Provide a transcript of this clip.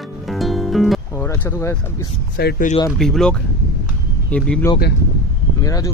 और अच्छा तो गाइस अब इस साइड पे जो है बी ब्लॉक है, ये बी ब्लॉक है। मेरा जो।